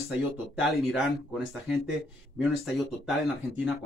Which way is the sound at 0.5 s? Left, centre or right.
Centre.